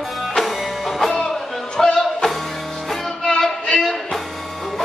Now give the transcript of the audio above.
11:45, still not in.